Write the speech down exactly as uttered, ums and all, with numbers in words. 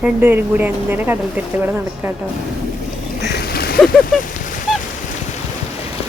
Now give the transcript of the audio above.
രണ്ടുപേരും കൂടി അങ്ങനെ കടൽ തീരത്ത് കൂടെ നടക്കാം കേട്ടോ.